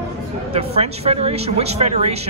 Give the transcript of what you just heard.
The French Federation? Which federation?